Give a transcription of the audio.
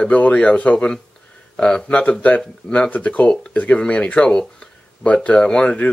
Ability, I was hoping. Not that the Colt is giving me any trouble, but I wanted to do